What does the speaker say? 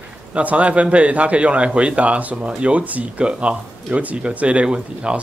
那常态分配它可以用来回答什么？有几个啊？有几个这一类问题。好。